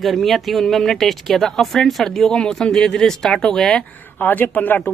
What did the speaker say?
गर्मियाँ थी उनमें हमने टेस्ट किया था। अब फ्रेंड्स सर्दियों का मौसम धीरे धीरे स्टार्ट हो गया है। आज है 15 अक्टूबर।